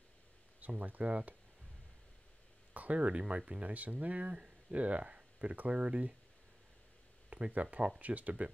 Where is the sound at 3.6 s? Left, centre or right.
Right.